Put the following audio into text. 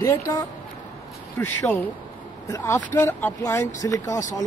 Data to show that after applying silica